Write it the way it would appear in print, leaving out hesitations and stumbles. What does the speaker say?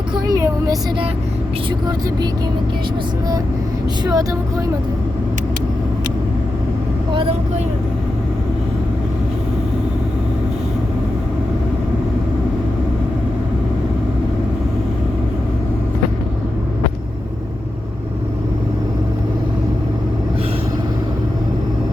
Koymuyor bu. Mesela küçük orta büyük yemek yarışmasında şu adamı koymadı. O adamı koymadı.